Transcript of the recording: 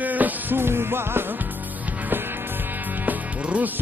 Шума.